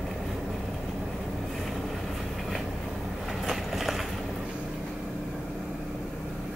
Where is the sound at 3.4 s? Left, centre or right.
Centre.